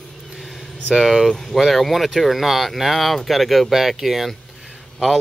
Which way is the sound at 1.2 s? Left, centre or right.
Centre.